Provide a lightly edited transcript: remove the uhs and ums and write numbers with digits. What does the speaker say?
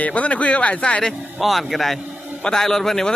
บ่ทันได้คุยกับอ้ายชายเด้ มาฮอดก็ได้ มาถ่ายรถเพิ่นนี่บ่